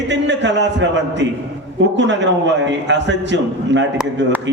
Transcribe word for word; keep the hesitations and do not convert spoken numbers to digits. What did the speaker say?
చైతన్య కళాస్రవంతి ఉక్కు నగరం వారి అసత్యం నాటిక.